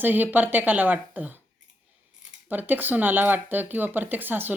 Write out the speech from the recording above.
हे प्रत्येकाला वाटतं, प्रत्येक सुनाला वाटतं किंवा प्रत्येक सासूला.